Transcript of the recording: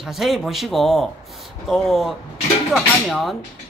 자세히 보시고 또 필요하면.